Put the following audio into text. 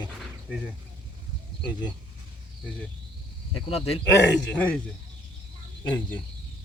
এই যে। এই যে। এই যে। এখন আর দিন। এই যে। এই যে। এই যে।